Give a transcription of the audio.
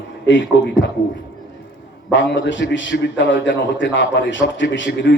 এই কবি ঠাকুর। বাংলাদেশে বিশ্ববিদ্যালয় যেন হতে না পারে, সবচেয়ে বেশি বিরোধী।